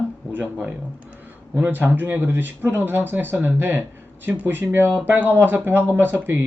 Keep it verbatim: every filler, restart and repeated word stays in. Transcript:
우정바이오. 오늘 장중에 그래도 십 퍼센트 정도 상승했었는데 지금 보시면 빨간 화살표, 황금 화살표.